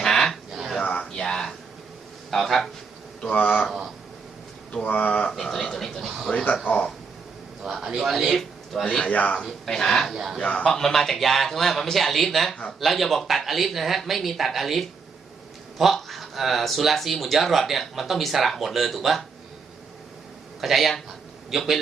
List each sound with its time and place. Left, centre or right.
0.0 s a sound: centre
0.5 s a sound: centre
0.8 s a sound: left
1.0 s a sound: centre
2.3 s speech: centre
3.2 s speech: left
4.7 s speech: left
5.3 s speech: centre
6.7 s speech: left
7.6 s speech: centre
9.0 s speech: left
9.4 s speech: centre
20.6 s speech: centre